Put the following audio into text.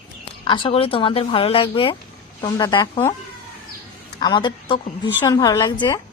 আশা করি তোমাদের ভালো লাগবে, তোমরা দেখো। আমাদের তো খুব ভীষণ ভালো লাগছে।